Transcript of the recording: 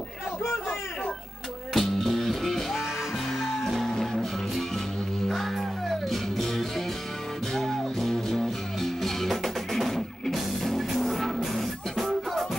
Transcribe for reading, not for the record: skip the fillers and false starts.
Jacuzzi!